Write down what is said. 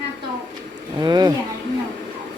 เออ